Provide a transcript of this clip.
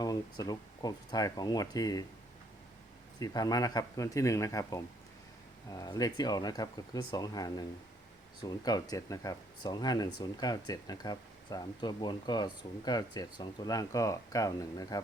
สรุปโค้งสุดท้ายของงวดที่ผ่านมานะครับวันที่1นะครับผม เลขที่ออกนะครับก็คือ251097นะครับ251097นะครับ3ตัวบนก็097 2ตัวล่างก็91นะครับ